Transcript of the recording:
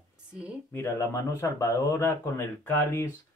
Sí. Mira, la mano salvadora con el cáliz.